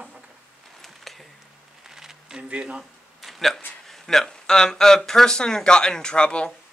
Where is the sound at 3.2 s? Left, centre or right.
Centre.